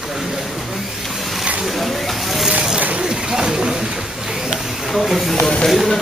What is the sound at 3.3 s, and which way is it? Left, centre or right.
Speech, right.